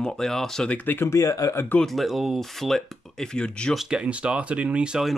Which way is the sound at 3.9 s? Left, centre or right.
Right.